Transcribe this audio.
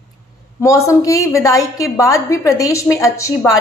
मौसम की विदाई के बाद भी प्रदेश में अच्छी बारिश।